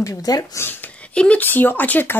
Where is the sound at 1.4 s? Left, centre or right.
Left.